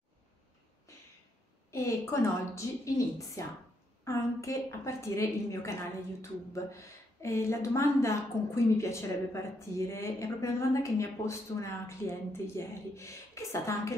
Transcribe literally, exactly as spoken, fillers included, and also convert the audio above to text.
E con oggi inizia anche a partire il mio canale YouTube. E la domanda con cui mi piacerebbe partire è proprio una domanda che mi ha posto una cliente ieri, che è stata anche